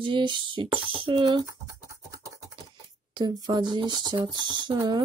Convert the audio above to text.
33, 23.